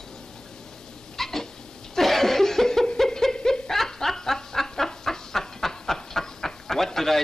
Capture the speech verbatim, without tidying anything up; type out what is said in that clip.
What did I